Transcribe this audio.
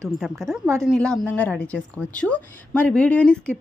ఉంటాం కదా, వాటిని ఇలా అందంగా రెడీ చేసుకోవచ్చు. మరి వీడియోని స్కిప్